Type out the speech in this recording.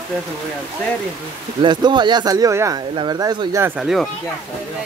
Eso voy a hacer y entonces La estufa ya salió ya, la verdad eso ya salió. Ya salió.